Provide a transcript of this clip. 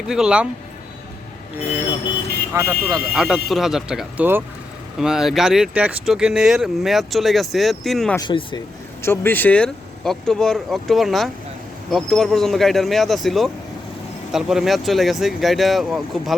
বিক্রি করলাম 78,000। 78,000 টাকা। তো গাড়ির ট্যাক্স টোকেনের মেয়াদ চলে গেছে, 3 মাস হয়েছে। 24-এর অক্টোবর, অক্টোবর না, অক্টোবর পর্যন্ত গাড়িটার মেয়াদ আছিল, তারপরে মেয়াদ চলে গেছে। গাড়িটা খুব ভালো।